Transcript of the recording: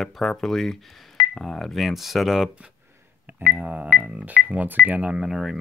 Properly, advanced setup, and once again I'm entering